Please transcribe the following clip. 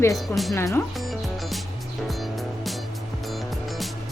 వేసుకుంటున్నాను.